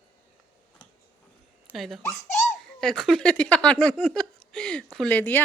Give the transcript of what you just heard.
এই দেখো, খুলে দিয়ে আনন্দ, খুলে দিয়ে।